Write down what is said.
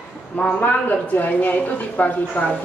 Mama ngerjainnya itu di pagi-pagi.